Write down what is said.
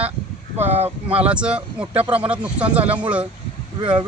मालाचं मोठ्या प्रमाणात नुकसान झाल्यामुळं.